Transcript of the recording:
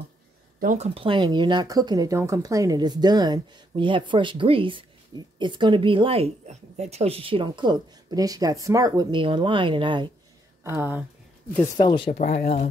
Don't complain. You're not cooking it. Don't complain. It is done. When you have fresh grease, it's going to be light. That tells you she don't cook. But then she got smart with me online, and I, this fellowship, I